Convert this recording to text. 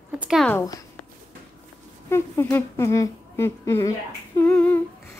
Let's go. Yeah.